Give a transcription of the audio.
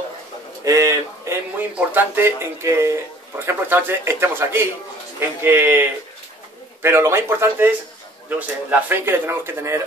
Es muy importante en que, por ejemplo, esta noche estemos aquí, en que... Pero lo más importante es, yo qué sé, la fe que le tenemos que tener.